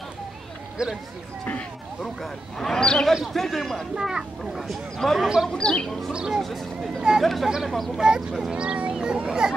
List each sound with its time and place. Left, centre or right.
0.8 s speech: centre
2.6 s speech: centre
4.0 s speech: centre
4.9 s speech: centre
6.1 s speech: centre
6.4 s speech: centre
7.4 s speech: centre
7.7 s speech: centre
8.0 s speech: centre